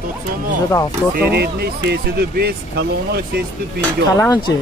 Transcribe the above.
Сомон. 270 сомон. Средний 320, калоной 350. Калан чи?